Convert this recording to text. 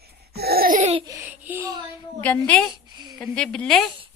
गंदे गंदे बिल्ले।